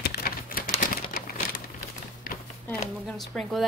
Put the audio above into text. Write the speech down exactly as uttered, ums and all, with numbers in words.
And we're gonna sprinkle that.